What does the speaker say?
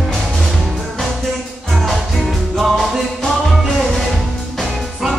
Everything I do gonna be funky. From